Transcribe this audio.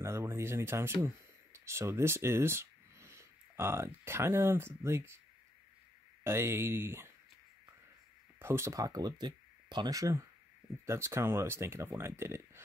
Another one of these anytime soon. So this is kind of like a post-apocalyptic Punisher. That's kind of what I was thinking of when I did it.